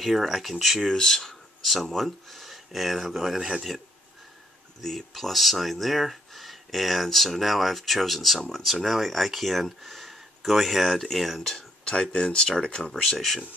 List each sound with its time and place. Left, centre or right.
0.0 s speech: centre
0.9 s speech: centre
4.8 s speech: centre
11.8 s speech: left